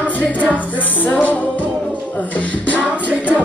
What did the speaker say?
Conflict of the soul. Conflict of